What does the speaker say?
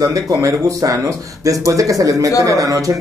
Dan de comer gusanos después de que se les meten en la noche.